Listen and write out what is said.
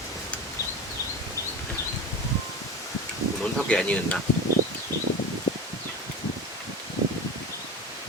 อุดหนุนเถ้าแก่ยืนนะ